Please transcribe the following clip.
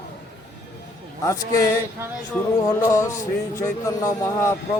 আজকে শুরু হলো শ্রী চৈতন্য মহাপ্রভু।